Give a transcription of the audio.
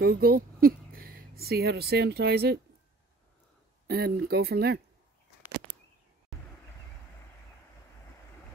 Google, see how to sanitize it, and go from there.